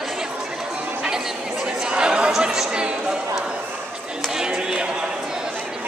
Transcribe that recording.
And then I want you to stand up. It's literally a heart attack.